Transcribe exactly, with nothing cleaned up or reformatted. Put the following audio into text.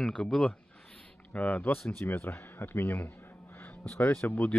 Было два сантиметра, как минимум. Но, скорее всего, будет.